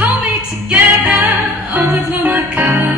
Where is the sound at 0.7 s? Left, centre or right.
Right.